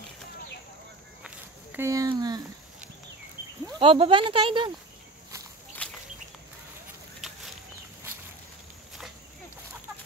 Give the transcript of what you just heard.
Kaya nga. Oh, baba na tayo dun.